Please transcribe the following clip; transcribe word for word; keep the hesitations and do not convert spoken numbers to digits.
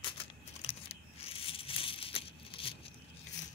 (no speech)